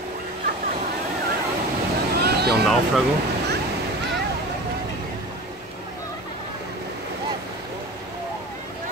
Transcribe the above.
Tem um náufrago.